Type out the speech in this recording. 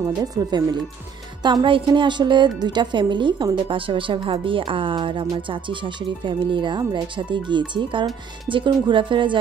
আমাদের full family. তো আমরা এখানে আসলে দুইটা ফ্যামিলি, আমাদের পাশে পাশে ভাবি আর আমার চাচি শাশুড়ি ফ্যামিলিরা আমরা একসাথেই গিয়েছি, কারণ যে কোনো ঘোরাফেরা।